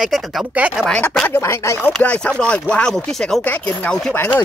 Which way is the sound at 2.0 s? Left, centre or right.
Left.